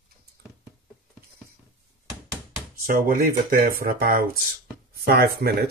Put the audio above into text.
So we'll leave it there for about 5 minutes.